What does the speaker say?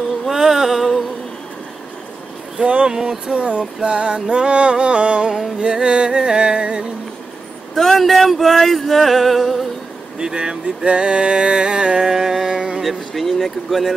Wow. Doomu Toplano, yeah. Doon dem boys love. Di dem di dem. Depuis bi ñu nekk gone.